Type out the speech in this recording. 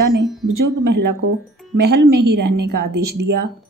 ने बुजुर्ग महिला को महल में ही रहने का आदेश दिया।